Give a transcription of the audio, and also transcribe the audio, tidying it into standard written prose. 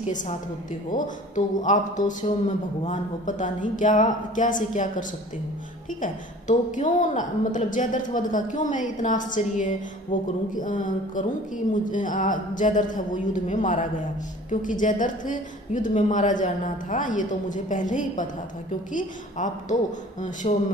के साथ होते हो तो आप तो स्वयं में भगवान हो, पता नहीं क्या क्या से क्या कर सकते हो। ठीक है, तो क्यों ना, मतलब जयद्रथ वध का क्यों मैं इतना आश्चर्य वो करूं कि जयद्रथ है वो युद्ध में मारा गया, क्योंकि जयद्रथ युद्ध में मारा जाना था ये तो मुझे पहले ही पता था, क्योंकि आप तो स्वयं।